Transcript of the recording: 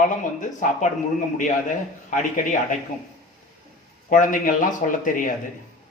வந்து சாப்பாடு முழுங்க முடியாத, அடிக்கடி அடைக்கும். குழந்தைங்கள்லாம் சொல்ல தெரியாது.